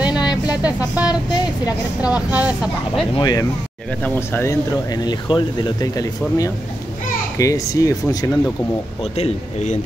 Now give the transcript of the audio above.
Cadena de plata es aparte, si la querés trabajada es aparte. Aparte, muy bien. Y acá estamos adentro en el hall del Hotel California, que sigue funcionando como hotel, evidentemente.